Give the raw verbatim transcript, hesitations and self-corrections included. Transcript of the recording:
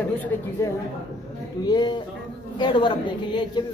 दूसरी चीज़ें हैं तो ये एडवर्ब देखें, ये जब।